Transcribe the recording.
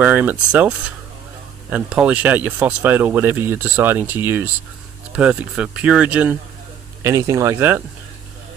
Aquarium itself and polish out your phosphate or whatever you're deciding to use. It's perfect for Purigen, anything like that.